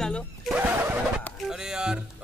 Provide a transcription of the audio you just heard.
अरे यार।